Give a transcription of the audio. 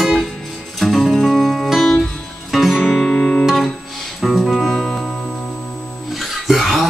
The